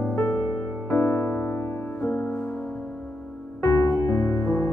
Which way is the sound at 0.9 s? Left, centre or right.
Left.